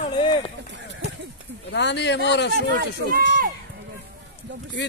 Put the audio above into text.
Ranije moraš ući šut.